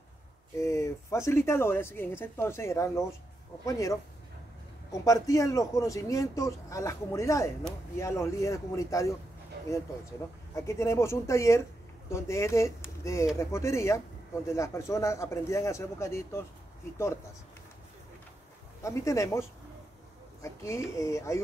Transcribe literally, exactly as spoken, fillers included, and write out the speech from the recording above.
Eh, facilitadores, que en ese entonces eran los compañeros, compartían los conocimientos a las comunidades, ¿no? Y a los líderes comunitarios en ese entonces, ¿no? Aquí tenemos un taller donde es de, de repostería, donde las personas aprendían a hacer bocaditos y tortas. También tenemos aquí, eh, hay